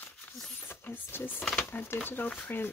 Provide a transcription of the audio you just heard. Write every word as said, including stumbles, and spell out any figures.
This is just a digital print.